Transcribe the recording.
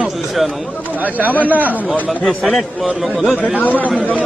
చూశాను. వాళ్ళంతా first floor లో కొంతమంది, రోడ్డు మీద.